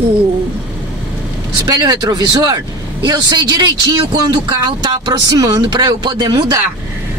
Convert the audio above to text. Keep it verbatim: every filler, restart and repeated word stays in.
o espelho retrovisor e eu sei direitinho quando o carro tá aproximando para eu poder mudar.